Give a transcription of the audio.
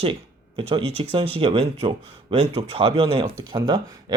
그렇죠? 이 직선식의 왼쪽 좌변에 어떻게 한다?